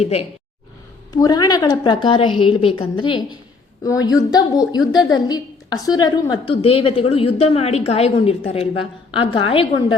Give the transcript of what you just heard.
ಇದೆ. ಪುರಾಣಗಳ ಪ್ರಕಾರ ಹೇಳಬೇಕಂದ್ರೆ, ಯುದ್ಧದಲ್ಲಿ ಅಸುರರು ಮತ್ತು ದೇವತೆಗಳು ಯುದ್ಧ ಮಾಡಿ ಗಾಯಗೊಂಡಿರ್ತಾರೆ ಅಲ್ವಾ? ಆ ಗಾಯಗೊಂಡ.